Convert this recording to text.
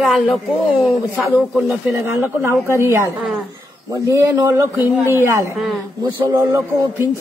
పిల్లగాళ్ళకు చదువుకున్న పిల్లగాళ్ళకు నౌకరి ఇవ్వాలి, లేనోళ్ళకు ఇల్లు ఇవ్వాలి, ముసలోళ్ళకు.